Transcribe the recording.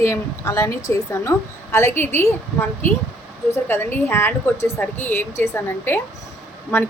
Same అలానే చేశాను. అలాగే ఇది మనకి చూసారు కదండి, ఈ హ్యాండ్కి వచ్చేసరికి ఏం చేశానంటే మనకి.